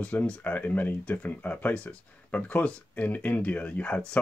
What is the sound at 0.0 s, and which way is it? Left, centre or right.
Speech, left.